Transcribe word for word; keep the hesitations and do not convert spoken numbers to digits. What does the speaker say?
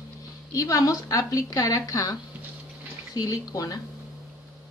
Y vamos a aplicar acá silicona.